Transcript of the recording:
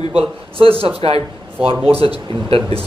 People, so subscribe for more such interdisciplinary.